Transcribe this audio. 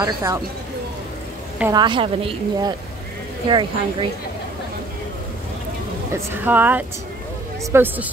Water fountain. And I haven't eaten yet. Very hungry. It's hot. It's supposed to